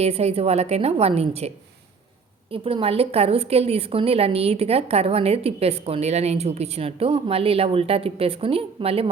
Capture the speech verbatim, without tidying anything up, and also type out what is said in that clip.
ఏ size వాళ్ళకైనా one ఇంచే. ఇప్పుడు మళ్ళీ కరువు స్కేల్ తీసుకొని ఇలా నీట్గా కరువు అనేది తిప్పేసుకోండి, ఇలా నేను చూపించినట్టు. మళ్ళీ ఇలా ఉల్టా తిప్పేసుకుని మళ్ళీ.